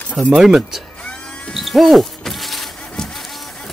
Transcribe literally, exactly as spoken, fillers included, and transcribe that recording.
A moment. Whoa!